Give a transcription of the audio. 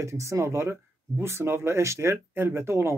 Sınavları bu sınavla eşdeğer elbette olamaz.